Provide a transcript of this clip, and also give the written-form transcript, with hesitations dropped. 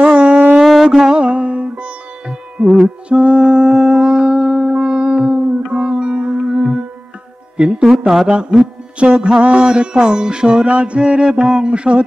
ঘর, উচ্চ ঘর। কিন্তু তারা উচ্চ ঘর কংসরাজের বংশ।